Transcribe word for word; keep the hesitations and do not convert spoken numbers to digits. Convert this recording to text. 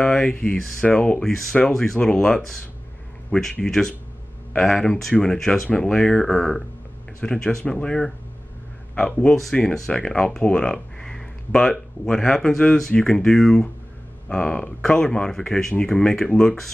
He sell he sells these little L U Ts, which you just add them to an adjustment layer, or is it an adjustment layer? Uh, we'll see in a second. I'll pull it up. But what happens is you can do uh, color modification. You can make it look